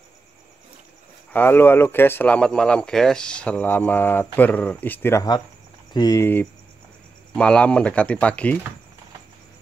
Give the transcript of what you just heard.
Halo halo guys, selamat malam guys. Selamat beristirahat di malam mendekati pagi.